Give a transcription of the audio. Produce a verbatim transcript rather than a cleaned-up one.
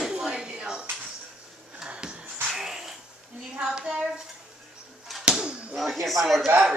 Well, you know. You need help there? I can't find where the battery.